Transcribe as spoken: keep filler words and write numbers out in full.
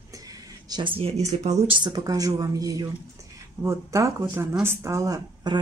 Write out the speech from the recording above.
Сейчас я, если получится, покажу вам ее. Вот так вот она стала.